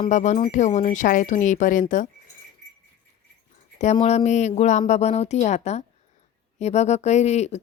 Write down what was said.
आंबा बनवून ठेव म्हणून शाळेतून येईपर्यंत. त्यामुळं मी गुळ आंबा बनवते आता. हे बघा, कैरी.